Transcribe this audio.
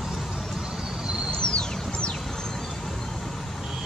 (no speech)